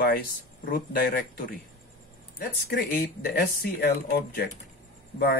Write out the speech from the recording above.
Device root directory. Let's create the SCL object by